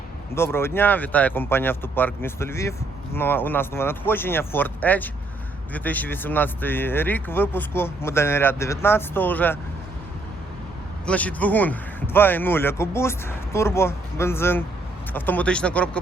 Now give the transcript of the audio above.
Доброго дня, вітає компанія "Автопарк", місто Львів. Ну, у нас нове надходження Ford Edge, 2018 рік випуску, модельний ряд 19 вже. Значить, двигун 2.0 EcoBoost, турбо, бензин, автоматична коробка.